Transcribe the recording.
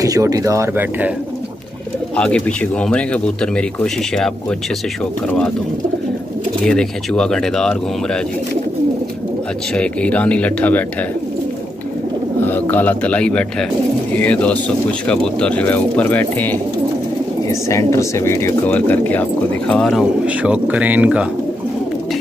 चोटीदार बैठा है, आगे पीछे घूम रहे हैं कबूतर। मेरी कोशिश है आपको अच्छे से शौक करवा दूँ। ये देखें चूहा गंडेदार घूम रहा है जी। अच्छा, एक ईरानी लट्ठा बैठा है, काला तलाई बैठा है। ये दोस्तों कुछ कबूतर जो है ऊपर बैठे हैं। ये सेंटर से वीडियो कवर करके आपको दिखा रहा हूँ, शौक करें इनका।